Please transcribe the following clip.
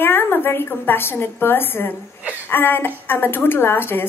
Am a very compassionate person and I'm a total artist.